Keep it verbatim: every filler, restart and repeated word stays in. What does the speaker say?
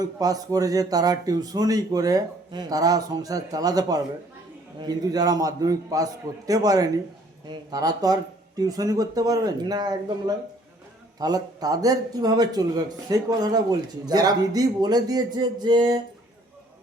Pass করেছে তারা টিউশনই করে তারা সংসার চালাতে পারবে, কিন্তু যারা মাধ্যমিক পাস করতে পারেনি তারা তো আর টিউশনই করতে পারবে না। না, একদম নয়। তাহলে তাদের কিভাবে চলবে সেই কথাটা বলছি যে যারা- দিদি বলে দিয়েছে যে।